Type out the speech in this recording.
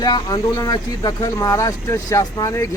आंदोलनाची दखल महाराष्ट्र शासनाने.